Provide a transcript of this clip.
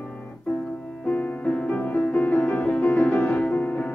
(no speech)